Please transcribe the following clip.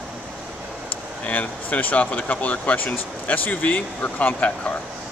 And finish off with a couple other questions. SUV or compact car?